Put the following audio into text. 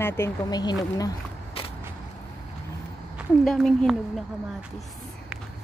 Natin kung may hinog na. Ang daming hinog na kamatis.